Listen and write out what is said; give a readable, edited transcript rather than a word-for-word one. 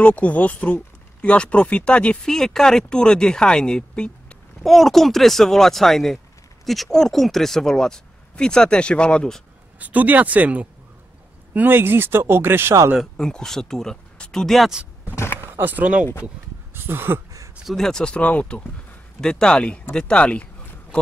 Locul vostru, eu aș profita de fiecare tură de haine. Păi, oricum trebuie să vă luați haine. Deci oricum trebuie să vă luați. Fiți atenți ce v-am adus. Studiați semnul. Nu există o greșeală în cusătură. Studiați astronautul. Studiați astronautul. Detalii, detalii.